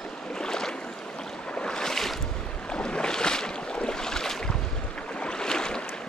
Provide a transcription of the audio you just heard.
(no speech)